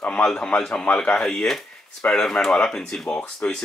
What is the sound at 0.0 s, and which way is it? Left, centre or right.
A man's voice, left.